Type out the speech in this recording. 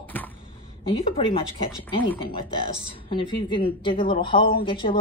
And you can pretty much catch anything with this. And if you can dig a little hole and get you a little